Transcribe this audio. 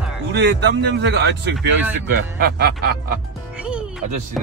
우리의 땀 냄새가 아직도 저기 배어 있을 거야. 아저씨는.